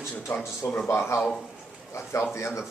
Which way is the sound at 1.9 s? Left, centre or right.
Left.